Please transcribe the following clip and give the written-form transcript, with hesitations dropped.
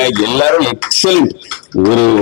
எல்லாரும் எக்ஸலண்ட். ஒரு.